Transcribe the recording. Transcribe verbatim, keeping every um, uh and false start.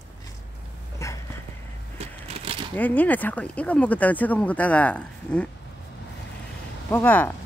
왜 니는 자꾸 이거 먹었다가 저거 먹었다가, 응? 뭐가?